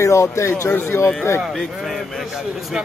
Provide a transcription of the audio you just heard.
All day, Jersey all day. Big fan, man. Got the big.